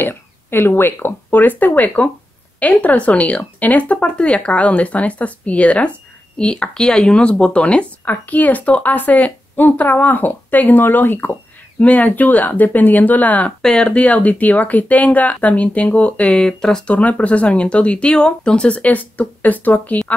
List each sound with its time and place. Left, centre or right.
0.0 s speech: left
13.6 s speech: centre
16.9 s speech: left